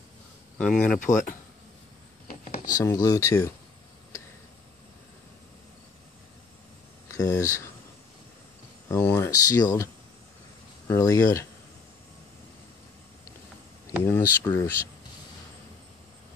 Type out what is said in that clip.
I'm going to put some glue too, because I want it sealed really good. Even the screws.